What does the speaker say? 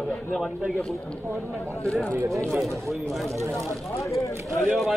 अपने मानता है क्या कोई? कोई नहीं मानता।